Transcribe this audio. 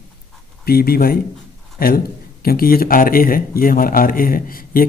PB by L, क्योंकि ये जो RA है, ये हमारा RA है, ये।